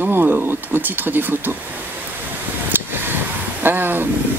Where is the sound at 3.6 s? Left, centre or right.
Right.